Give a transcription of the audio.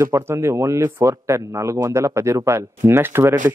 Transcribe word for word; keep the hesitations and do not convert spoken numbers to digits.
ఇది పడుతుంది only four ten, నాలుగు వందల పది రూపాయలు. Next variety.